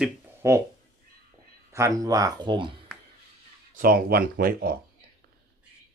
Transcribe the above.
16 ธันวาคม 2 วันหวยออก